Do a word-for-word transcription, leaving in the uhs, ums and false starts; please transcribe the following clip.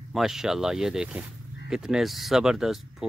माशाअल्लाह ये देखें कितने ज़बरदस्त फूल।